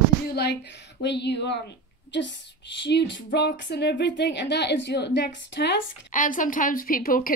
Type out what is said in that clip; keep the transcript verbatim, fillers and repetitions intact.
To do like where you um just shoot rocks and everything, and that is your next task. And sometimes people can